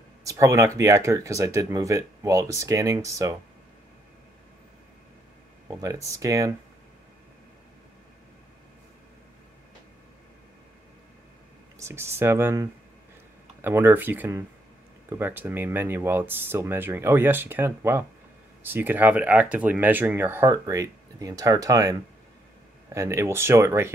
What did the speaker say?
It's probably not going to be accurate because I did move it while it was scanning, so we'll let it scan. 67. I wonder if you can go back to the main menu while it's still measuring. Oh, yes, you can. Wow. So you could have it actively measuring your heart rate the entire time, and it will show it right here.